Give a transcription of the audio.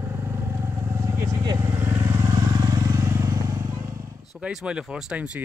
सिकेँ सिकेँ। So guys, मैले फर्स्ट टाइम सिकेँ।